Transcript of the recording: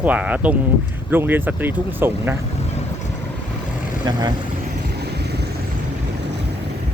ขวาตรงโรงเรียนสตรีทุ่งสงนะ ฮะ